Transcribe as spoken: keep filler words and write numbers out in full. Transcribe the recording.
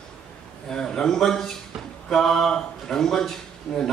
रंगमंच का रंगमंच।